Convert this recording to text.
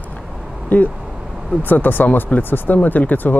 І це та сама спліт-система, тільки цього